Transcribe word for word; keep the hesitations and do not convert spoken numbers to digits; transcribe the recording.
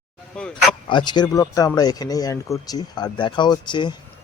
আজকের ব্লগটা আমরা এখানেই এন্ড করছি, আর দেখা হচ্ছে।